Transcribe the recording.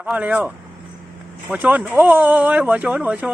พ่อเร็ว หัวชน โอ้ยหัวชน หัวชน